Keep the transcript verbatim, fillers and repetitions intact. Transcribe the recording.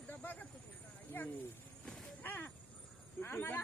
बघा तुम्ही. या. हा. आम्हाला.